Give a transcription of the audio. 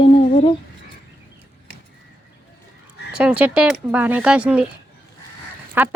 చిన్న చెట్టే బాగానే కాసింది.